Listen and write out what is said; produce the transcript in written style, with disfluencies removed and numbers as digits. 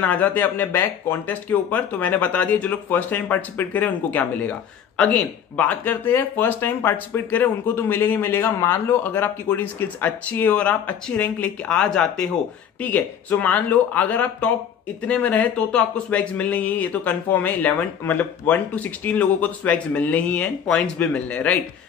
आ जाते हैं अपने बैक कॉन्टेस्ट के ऊपर। तो मैंने बता दिया जो लोग first time participate करें उनको क्या मिलेगा। अगेन बात करते हैं first time participate करें उनको तो मिलेगा ही मिलेगा। मान लो अगर आपकी कोडिंग स्किल्स अच्छी है और आप अच्छी रैंक लेके आ जाते हो, ठीक है, सो मान लो अगर आप टॉप इतने में रहे तो आपको स्वैग्स मिलने ही है, ये तो कंफर्म है। 11 मतलब 1 to 16 लोगों को तो स्वैग्स मिलने ही है, पॉइंट्स भी मिलने हैं, राइट।